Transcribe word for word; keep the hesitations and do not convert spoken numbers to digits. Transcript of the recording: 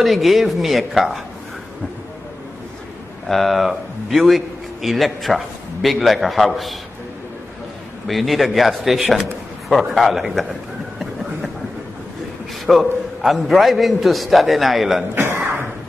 Gave me a car, uh, Buick Electra, big like a house. But you need a gas station for a car like that. So I'm driving to Staten Island.